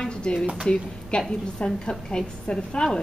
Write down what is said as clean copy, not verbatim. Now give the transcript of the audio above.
To do is to get people to send cupcakes instead of flowers.